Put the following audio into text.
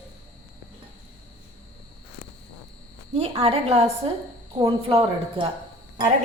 ഇനി അര glass cornflour എടുക്കുക. അര